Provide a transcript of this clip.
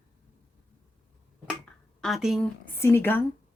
Ating sinigang.